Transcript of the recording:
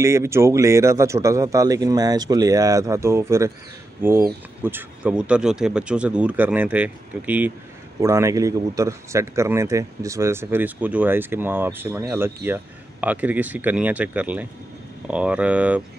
लिए अभी चौक ले रहा था, छोटा सा था, लेकिन मैं इसको ले आया था। तो फिर वो कुछ कबूतर जो थे बच्चों से दूर करने थे, क्योंकि उड़ाने के लिए कबूतर सेट करने थे, जिस वजह से फिर इसको जो है इसके माँ बाप से मैंने अलग किया। आखिर इसकी कनियाँ चेक कर लें और।